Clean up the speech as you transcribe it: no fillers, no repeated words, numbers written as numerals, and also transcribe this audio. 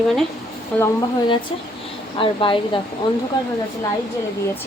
মানে লম্বা হয়ে গেছে। আর বাইরে দেখো অন্ধকার হয়ে গেছে, লাইট জ্বেলে দিয়েছি।